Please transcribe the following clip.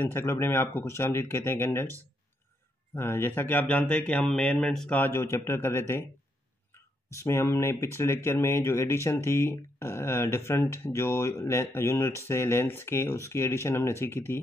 Encyclopedia में आपको खुश आमदीद कहते हैं कैंडिडेट्स। जैसा कि आप जानते हैं कि हम मेजरमेंट्स का जो चैप्टर कर रहे थे उसमें हमने पिछले लेक्चर में जो एडिशन थी डिफरेंट जो यूनिट्स थे लेंथ्स के, उसकी एडिशन हमने सीखी थी।